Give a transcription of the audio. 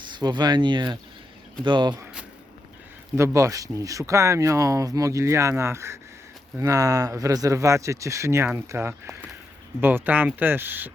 Słowenię do Bośni. Szukałem ją w Mogiljanach, w rezerwacie Cieszynianka, bo tam też